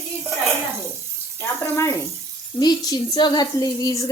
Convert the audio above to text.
जी style आहे त्याप्रमाणे मी चिंच घातली, वीज.